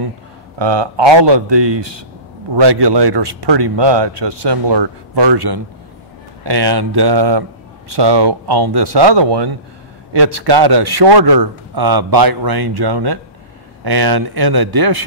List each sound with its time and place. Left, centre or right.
0.6 s speech: right